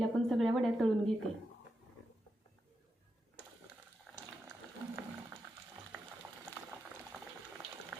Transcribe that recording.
आपण सगळ्या वड्या तळून घेते.